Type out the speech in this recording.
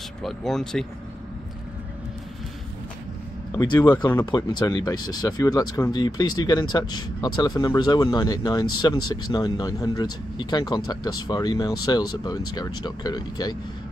Supplied warranty. And we do work on an appointment only basis, so if you would like to come and view, please do get in touch. Our telephone number is 01989 769 900. You can contact us via email, sales@bowensgarage.co.uk.